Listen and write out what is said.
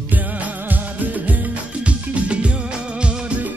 प्यार है किसी और।